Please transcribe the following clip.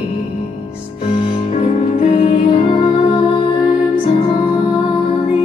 In the arms of